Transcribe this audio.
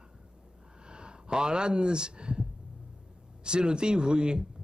好，咱心有智慧。